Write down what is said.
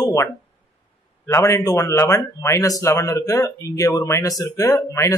1, 11 into 1 11, minus 11 இருக்கு, இங்கே ஒரு மைனஸ் இருக்கு, மைனஸ்.